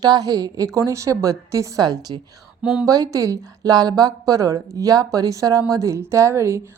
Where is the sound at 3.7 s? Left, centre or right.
Right.